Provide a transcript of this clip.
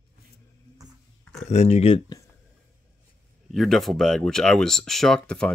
And then you get your duffel bag, which I was shocked to find